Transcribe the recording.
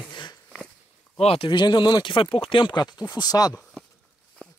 Ó, teve gente andando aqui faz pouco tempo, cara. Tá tudo fuçado.